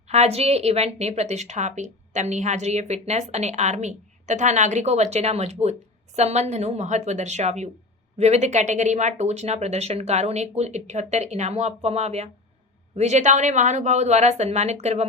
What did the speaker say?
હાજરીએ ઇવેન્ટને પ્રતિષ્ઠા આપી. તેમની હાજરીએ ફિટનેસ અને આર્મી તથા નાગરિકો વચ્ચેના મજબૂત સંબંધનું મહત્વ દર્શાવ્યું. વિવિધ કેટેગરીમાં ટોચના પ્રદર્શનકારોને કુલ 78 ઇનામો આપવામાં આવ્યા. વિજેતાઓને મહાનુભાવો દ્વારા સન્માનિત કરવામાં.